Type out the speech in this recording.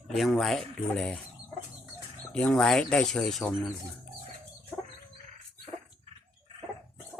เลี้ยงไว้ดูแล เลี้ยงไว้ได้เชยชมนะลูกนะ